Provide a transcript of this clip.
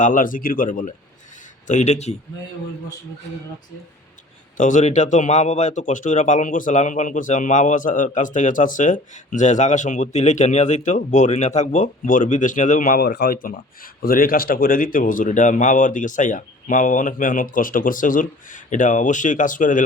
আল্লাহর জিকির করে বলে। তো এটা কি? তো হুজুর, এটা তো মা বাবা এত কষ্ট করে পালন করছে, লালন পালন করছে, এখন মা বাবার কাছ থেকে চাচ্ছে যে জায়গা সম্পত্তি লেখে নিয়ে যাইতো, বোর নিয়ে থাকবো, বোর বিদেশ নিয়ে যাবো, মা বাবার খাওয়াইতো না। হুজুর, এই কাজটা করে দিতে হুজুর, এটা মা বাবার দিকে চাইয়া, মা বাবা অনেক মেহনত কষ্ট করছে হুজুর, এটা অবশ্যই কাজ করে দিলে।